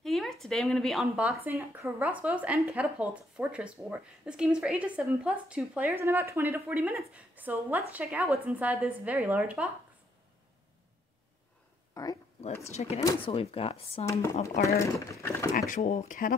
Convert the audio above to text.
Hey gamers, today I'm going to be unboxing Crossbows and Catapults Fortress War. This game is for ages 7 plus, 2 players, and about 20 to 40 minutes. So let's check out what's inside this very large box. Alright, let's check it out. So we've got some of our actual